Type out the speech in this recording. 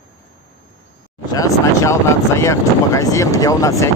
Сейчас сначала надо заехать в магазин, где у нас всякие